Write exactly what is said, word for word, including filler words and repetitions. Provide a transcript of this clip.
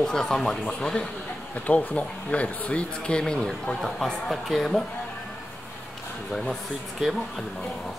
腐屋さんもありますので、豆腐のいわゆるスイーツ系メニュー、こういったパスタ系もございます。スイーツ系もあります。